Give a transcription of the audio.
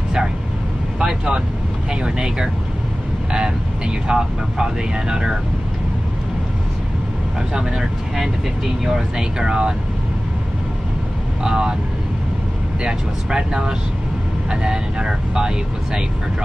Sorry, 5 ton, 10 euros an acre. Then you're talking about probably another, 10 to 15 euros an acre on the actual spreading of it, and then another 5, we'll say, for